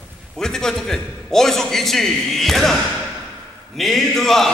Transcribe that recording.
Pogledajte ko je tu kreće. Ovi su kići, jedan, ni dva.